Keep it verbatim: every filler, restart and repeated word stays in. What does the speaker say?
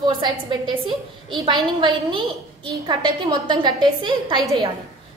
Four sides పెట్టేసి ఈ binding వైర్ని ఈ కట్టకి మొత్తం కట్టేసి టై చేయాలి.